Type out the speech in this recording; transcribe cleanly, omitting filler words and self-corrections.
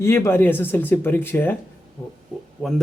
ಈ ಬಾರಿ SSLC ಪರೀಕ್ಷೆ.